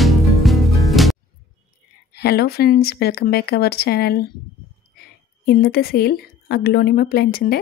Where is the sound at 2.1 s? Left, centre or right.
Left.